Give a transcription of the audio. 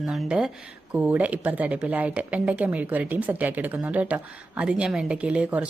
കൂടെ ഇപ്പുറത്തെ അടുപ്പിലായിട്ട് വെണ്ടയ്ക്ക മെഴുക്കുരട്ടിയും സെറ്റാക്കി എടുക്കുന്നുണ്ട് കേട്ടോ. അത് ഞാൻ വെണ്ടയ്ക്കയിൽ കുറച്ച്